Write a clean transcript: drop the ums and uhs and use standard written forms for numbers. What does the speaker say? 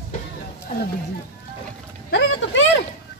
Ano video? Dali na to, Per!